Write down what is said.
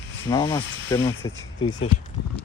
Ціна у нас 14 тисяч.